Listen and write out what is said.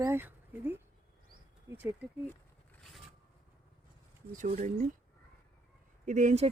ఇది ఈ చెట్టుకి ఇది చూడండి, ఇది ఏం చెట్టు?